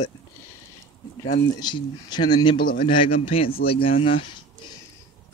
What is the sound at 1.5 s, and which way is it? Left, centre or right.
Speech, centre.